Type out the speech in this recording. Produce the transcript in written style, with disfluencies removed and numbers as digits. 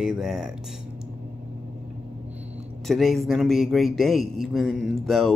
That today's gonna be a great day, even though